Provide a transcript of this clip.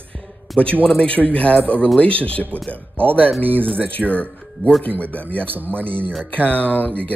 But you want to make sure you have a relationship with them. All that means is that you're working with them. You have some money in your account, you're